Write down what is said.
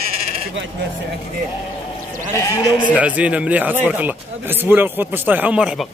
شوف عندنا السلعة كي دايرة. سلعه زينة مليحة تبارك الله. حسبوا لها الخوت باش طايحة ومرحبا.